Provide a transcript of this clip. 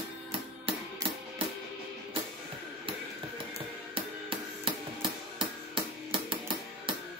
(no speech)